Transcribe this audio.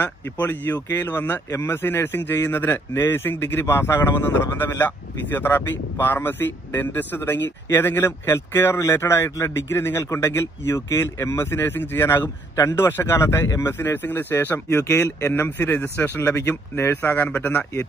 ഇപ്പോൾ യുകെയിൽ വന്ന് MSc nursing ചെയ്യുന്നതിന് നഴ്സിംഗ് ഡിഗ്രി പാസ്സാകണമെന്ന് നിർബന്ധമില്ല. Physiotherapy, pharmacy, dentist തുടങ്ങി ഏതെങ്കിലും health care related ആയിട്ടുള്ള ഡിഗ്രി നിങ്ങൾക്കുണ്ടെങ്കിൽ യുകെയിൽ MSc nursing ചെയ്യാനാകും. 2 വർഷക്കാലത്തെ MSc നഴ്സിംഗിന് ശേഷം യുകെയിൽ NMC registration ലഭിക്കും. നേഴ്സാകാൻ പറ്റുന്ന.